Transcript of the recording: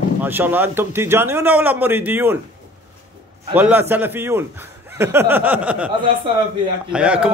ما شاء الله، أنتم تيجانيون ولا مريديون ولا سلفيون؟ هذا سلفي. حياكم.